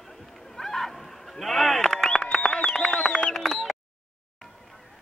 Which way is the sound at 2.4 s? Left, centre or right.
Left.